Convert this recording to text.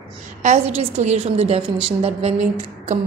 As it is clear from the definition that when we